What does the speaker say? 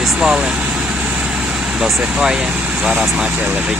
Післали, досихає, зараз наче лежить.